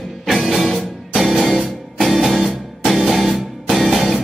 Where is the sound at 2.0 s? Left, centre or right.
Centre.